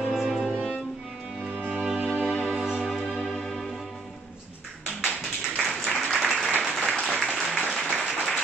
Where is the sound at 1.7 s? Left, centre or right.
Centre.